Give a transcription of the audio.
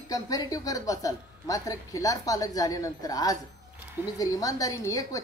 Comparative करत बसाल, मात्र खिलार पालक झाल्यानंतर आज तुम्ही जर इमानदारीने एक.